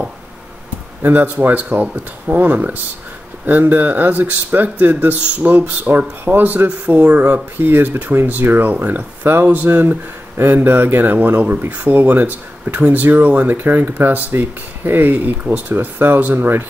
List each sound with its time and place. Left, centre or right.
1.0 s speech: right